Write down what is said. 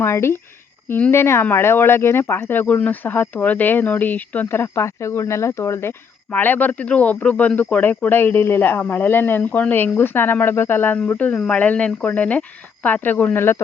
ಮಾಡಿ ಹಿಂದೆಯೇ ಆ ಮಳೆ ಒಳಗೇ ಪಾತ್ರೆಗಳ್ನು ಸಹ ತೊಳೆದೆ. ನೋಡಿ, ಇಷ್ಟೊಂಥರ ಪಾತ್ರೆಗಳ್ನೆಲ್ಲ ತೊಳೆದೆ. ಮಳೆ ಬರ್ತಿದ್ದರೂ ಒಬ್ಬರು ಬಂದು ಕೊಡೆ ಕೂಡ ಹಿಡೀಲಿಲ್ಲ. ಆ ಮಳೆಯಲ್ಲೇ ನೆನ್ಕೊಂಡು ಹೆಂಗೂ ಸ್ನಾನ ಮಾಡಬೇಕಲ್ಲ ಅಂದ್ಬಿಟ್ಟು ಮಳೇಲಿ ನೆನ್ಕೊಂಡೇ ಪಾತ್ರೆಗಳ್ನೆಲ್ಲ.